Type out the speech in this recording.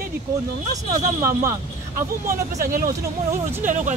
Likolo nga so naza mama, avant mwana opesa ngai eloko, otinda eloko.